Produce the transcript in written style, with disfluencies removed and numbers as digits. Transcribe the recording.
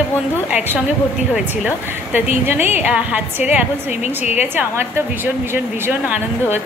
বন্ধু একসঙ্গে ভর্তি হয়েছিল, তো তিনজনেই হাত ছেড়ে এখন সুইমিং শিখে গেছে। আমার তো ভীষণ ভীষণ ভীষণ আনন্দ হচ্ছে।